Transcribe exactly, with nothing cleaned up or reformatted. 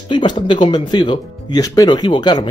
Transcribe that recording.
Estoy bastante convencido, y espero equivocarme,